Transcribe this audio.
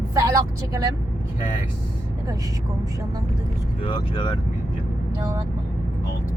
Vlog çekelim. Kes. Ne kadar şişik olmuş, yandan gıda gözüküyor. Yok, kilo verdim gelince. Yalan atma. 6.